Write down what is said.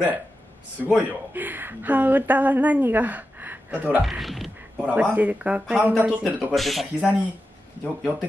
れすごいよ。半歌は何がだってほらほら、起こってるか分かりません。半歌取ってるとこうやってさ、膝に寄って。